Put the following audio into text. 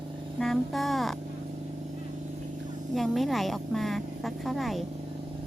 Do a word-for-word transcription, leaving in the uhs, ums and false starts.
น้ำก็ ยังไม่ไหลออกมาสักเท่าไหร่